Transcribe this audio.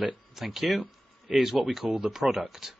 Thank you, is what we call the product.